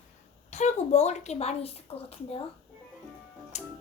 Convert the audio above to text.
털고 먹을 게 많이 있을 것 같은데요.